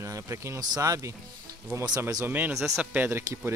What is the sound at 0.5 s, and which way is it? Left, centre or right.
Speech, right.